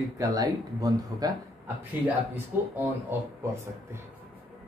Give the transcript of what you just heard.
का लाइट बंद होगा। अब फिर आप इसको ऑन ऑफ कर सकते हैं।